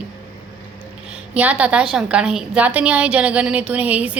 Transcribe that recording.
यात आता शंका नाही. जातनिहाय जनगणनेतून हेही.